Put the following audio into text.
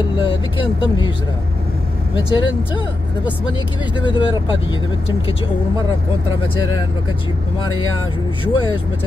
اللي كينظم الهجرة. مثلا انت دابا اسبانيا كيفاش دابا القضية، دابا انت ملي كتجي أول مرة ب contrat مثلا، ولا كتجي ب mariage وجواج مثلا.